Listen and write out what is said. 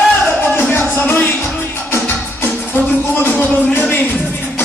Pentru viața lui, pentru cuvântul pentru Emi.